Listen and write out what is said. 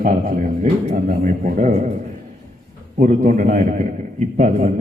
காலத்திலிருந்து அந்த அமைப்போட ஒரு தொண்டனாக இருக்கிறேன். இப்போ அது வந்து.